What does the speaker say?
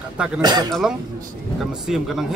Kata ka nang jait along, ka mynsiem ka nang